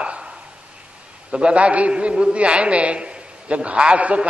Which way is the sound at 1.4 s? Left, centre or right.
Right.